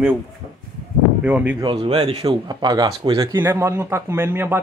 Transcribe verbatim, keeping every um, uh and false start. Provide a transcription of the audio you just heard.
Meu, meu amigo Josué, deixa eu apagar as coisas aqui, né? Mas não tá comendo minha bateria.